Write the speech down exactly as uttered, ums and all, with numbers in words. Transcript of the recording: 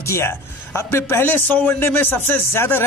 दिया। अपने पहले सौ वनडे में सबसे ज्यादा।